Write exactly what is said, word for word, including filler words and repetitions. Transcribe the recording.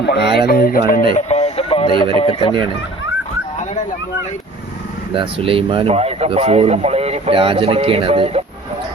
ആരാ നിങ്ങൾക്ക് കാണണ്ടേ? ഇതാ ഇവരൊക്കെ തന്നെയാണ്. ഇതാ സുലൈമാനും ഗഫൂറും രാജനൊക്കെയാണ് അത്.